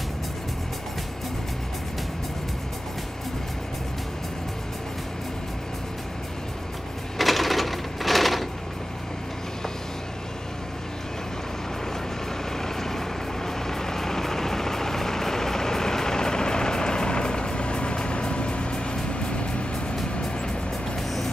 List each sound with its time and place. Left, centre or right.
7.2 s sewing machine: centre
12.5 s vehicle: centre; by 20.0 s left